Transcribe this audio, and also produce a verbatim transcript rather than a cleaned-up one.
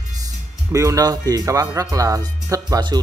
Pioneer thì các bác rất là thích và sưu.